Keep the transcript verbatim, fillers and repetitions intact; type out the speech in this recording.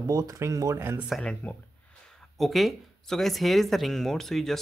Both ring mode and the silent mode. Okay, so guys, here is the ring mode. So you just